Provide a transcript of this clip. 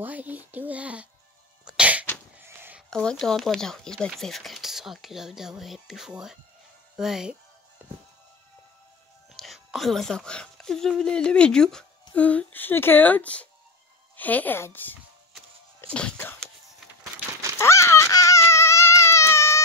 Why do you do that? I like the old one though. He's my favorite character, so I've done it before. Right. Odd one though. You shake hands. Hands. Oh my god. Ah!